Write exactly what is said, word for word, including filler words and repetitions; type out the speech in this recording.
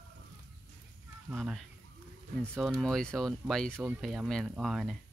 មកណាមានសូន្យមួយ សូន្យបី សូន្យប្រាំមានទាំងអស់ហើយនេះ។